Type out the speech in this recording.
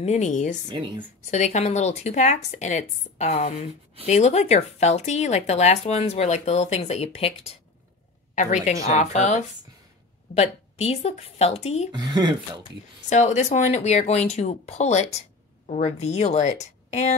Minis. Minis. So they come in little 2-packs, and it's, they look like they're felty. Like the last ones were like the little things that you picked everything like off of. But these look felty. Felty. So this one, we are going to pull it, reveal it, and